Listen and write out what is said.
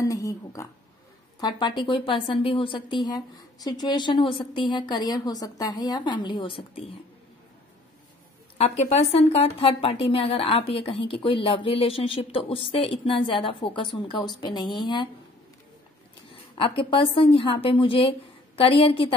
नहीं होगा। Third party कोई पर्सन भी हो सकती है, सिचुएशन हो सकती है, करियर हो सकता है या फैमिली हो सकती है। आपके पर्सन का थर्ड पार्टी में अगर आप ये कहें कि कोई लव रिलेशनशिप, तो उससे इतना ज्यादा फोकस उनका उस पर नहीं है। आपके पर्सन यहाँ पे मुझे करियर की